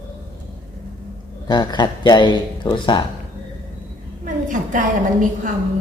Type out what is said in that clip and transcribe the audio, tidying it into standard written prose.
ก็ขัดใจโทสะ มันขัดใจแต่มันมีความ